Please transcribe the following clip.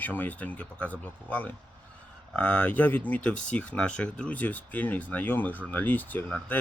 Що мої сторінки поки заблокували. Я відмітив всіх наших друзів, спільних, знайомих, журналістів, нардепів.